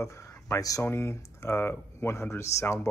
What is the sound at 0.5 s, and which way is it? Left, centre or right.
Speech, left.